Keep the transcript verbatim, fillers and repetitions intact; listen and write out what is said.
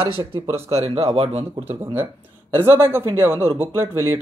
நாரி சக்தி புரஸ்கார் என்ற அவார்டு வந்து கொடுத்துருக்காங்க. Reserve bank of India வந்து ஒரு புக்லெட் வெளியிட்டு.